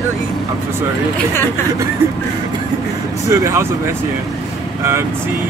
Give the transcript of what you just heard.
I'm so sorry. So the House of Essien. T.